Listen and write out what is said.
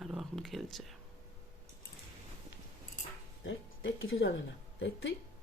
আর ও এখন খেলছে। দেখ দেখ, কিছু জানে না, দেখ তুই।